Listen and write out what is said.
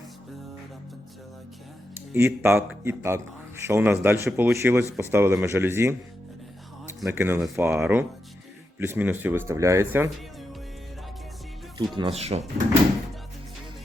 І так, і так. Що у нас далі вийшло? Поставили ми жалюзі, накинули фару. Плюс-мінус все виставляється. Тут у нас що?